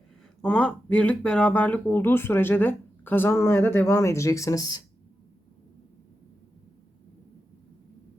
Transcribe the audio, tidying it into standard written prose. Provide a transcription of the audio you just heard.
Ama birlik beraberlik olduğu sürece de kazanmaya da devam edeceksiniz.